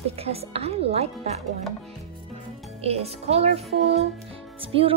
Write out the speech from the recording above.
Because I like that one. It is colorful, it's beautiful.